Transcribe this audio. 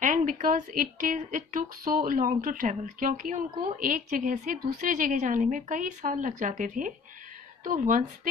And because it took so long to travel, क्योंकि उनको एक जगह से दूसरे जगह जाने में कई साल लग जाते थे, तो वंस।